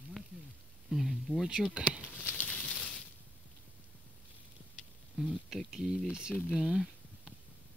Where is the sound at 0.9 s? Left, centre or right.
Centre.